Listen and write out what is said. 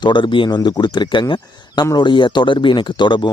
தொடர்பு எண் வந்து கொடுத்துருக்காங்க. நம்மளுடைய தொடர்பு எண்ணுக்கு தொடர்பு.